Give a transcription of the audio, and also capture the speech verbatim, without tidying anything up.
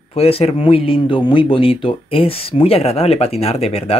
Puede ser muy lindo, muy bonito, es muy agradable patinar de verdad.